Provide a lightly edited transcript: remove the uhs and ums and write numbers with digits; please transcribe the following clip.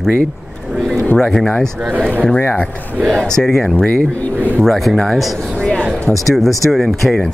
Read, recognize, and react. Say it again. Read, recognize. React. Let's do it in cadence.